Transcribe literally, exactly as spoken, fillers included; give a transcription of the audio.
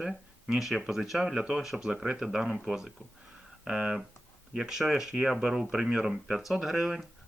ніж я позичав для того, щоб закрити дану позику. Е, якщо ж я беру, приміром, п'ятсот гривень,